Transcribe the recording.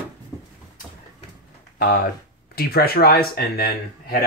depressurize and then head